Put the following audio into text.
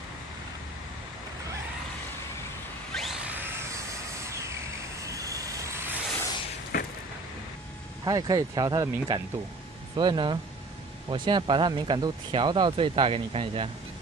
它也可以调它的敏感度，所以呢，我现在把它的敏感度调到最大，给你看一下。